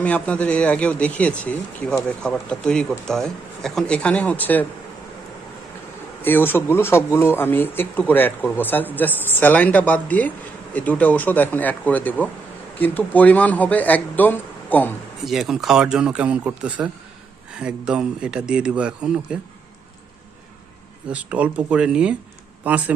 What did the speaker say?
আমি আপনাদের এর আগেও দেখিয়েছি কিভাবে খাবারটা তৈরি করতে হয়। এখন এখানে হচ্ছে এই ওষুধগুলো সবগুলো আমি একটু করে অ্যাড করব, জাস্ট স্যালাইনটা বাদ দিয়ে এই দুটো ওষুধ এখন অ্যাড করে দেব, কিন্তু পরিমাণ হবে একদম কম। এই যে এখন খাওয়ার জন্য কেমন করতেছে, একদম এটা দিয়ে দিব এখন ওকে, জাস্ট অল্প করে নিয়ে 5।